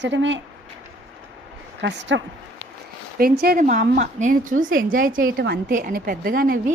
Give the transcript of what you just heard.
పెంచడమే కష్టం. పెంచేది మా అమ్మ, నేను చూసి ఎంజాయ్ చేయటం అంతే అని పెద్దగా నవ్వి.